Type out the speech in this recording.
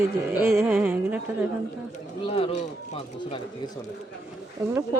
এই যে, হ্যাঁ হ্যাঁ, এগুলো একটা দেখান তো। এগুলো আরো 5 বছর আগে থেকে চলে। এগুলো।